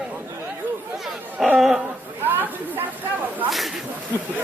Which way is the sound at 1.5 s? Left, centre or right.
Centre.